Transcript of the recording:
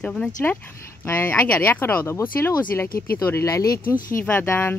Obunachilar, agar yaqinroqda bo'lsanglar, o'zinglar kelib ketaveringlar, lekin Xivadan.